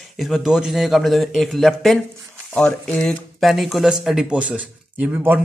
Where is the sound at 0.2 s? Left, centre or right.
Centre.